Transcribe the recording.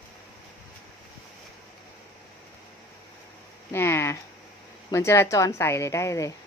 น่ะ เหมือนจราจรใส่เลยได้เลย